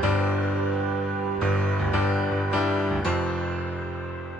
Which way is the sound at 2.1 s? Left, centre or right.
Centre.